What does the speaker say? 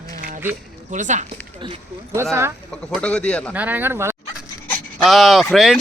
అది పులస పులస. ఒక ఫోటో తీయాల. నారాయణ గారు. ఫ్రెండ్స్.